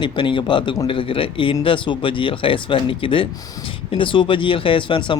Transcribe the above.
இப்போ நீங்கள் பார்த்து கொண்டிருக்கிற இந்த super GL Hiace van நிற்கிது. இந்த super GL Hiace van.